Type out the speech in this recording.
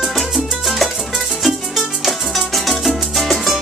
(no speech)